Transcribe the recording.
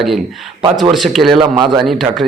लागेल. 5 वर्ष केलेला माज आणि ठाकरे.